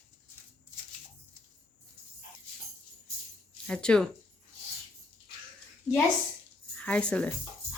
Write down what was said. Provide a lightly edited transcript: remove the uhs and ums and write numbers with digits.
அச்சு. S. Hi சொல்லு.